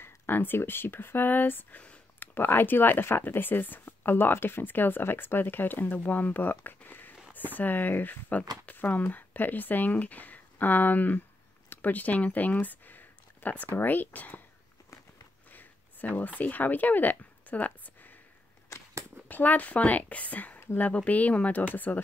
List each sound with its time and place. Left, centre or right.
0.0 s speech: left
15.5 s speech: left
19.2 s speech: left